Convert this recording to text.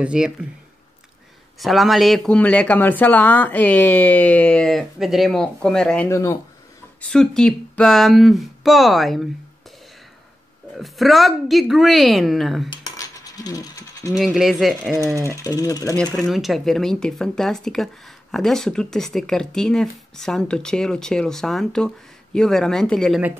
Così. Salam aleikum, lekam al salam, e vedremo come rendono su tip. Poi Froggy Green. Il mio inglese, la mia pronuncia è veramente fantastica. Adesso tutte ste cartine, santo cielo, cielo santo, io veramente gliele metterei.